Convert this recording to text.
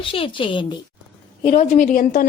Share చేయండి. ఈరోజు మీరు ఎంతో